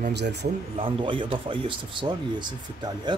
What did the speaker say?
تمام زي الفل. اللي عنده اي اضافه اي استفسار يسيب في التعليقات.